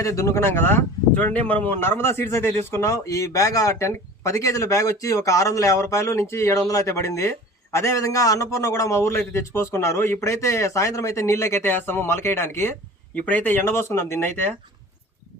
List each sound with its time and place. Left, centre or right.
0.0 s speech: left
2.9 s speech: left
13.1 s speech: centre